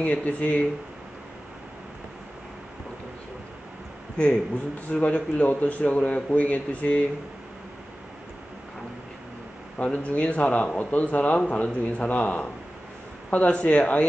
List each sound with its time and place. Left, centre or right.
0.0 s speech: left
4.2 s speech: left
10.0 s speech: left